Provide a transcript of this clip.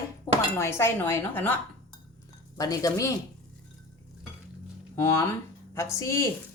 ผู้มักหน่อยใส่หน่อยเนาะค่ะเนาะ บัดนี้ก็มี หอมผักชี